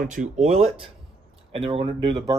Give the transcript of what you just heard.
To oil it, and then we're going to do the burn.